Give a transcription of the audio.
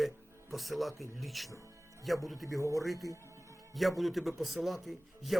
Посилати лично. Я буду тобі говорити, я буду тебе посилати, я.